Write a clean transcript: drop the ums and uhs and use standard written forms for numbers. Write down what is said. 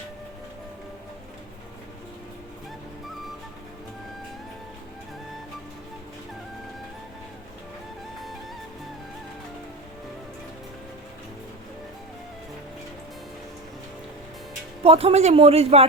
প্রথমে যে মরিচ।